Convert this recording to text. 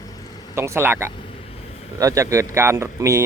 ตรงสลักอ่ะ เราจะเกิดการมี